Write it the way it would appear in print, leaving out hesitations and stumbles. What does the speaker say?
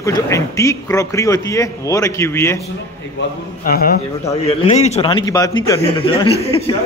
जो antique crockery होती है वो रखी हुई है। एक बात बोलूं? हाँ। नहीं, चुराने की बात नहीं करनी ना।